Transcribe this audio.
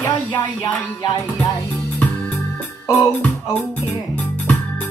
Ay, ay, ay, ay, ay. Oh, oh, yeah.